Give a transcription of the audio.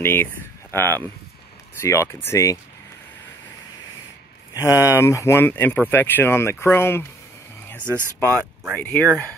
Underneath, so y'all can see. One imperfection on the chrome is this spot right here.